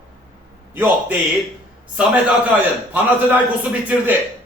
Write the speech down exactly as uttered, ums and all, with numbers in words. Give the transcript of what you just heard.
Yok, değil. Samet Akaydın Panathinaikos'u bitirdi.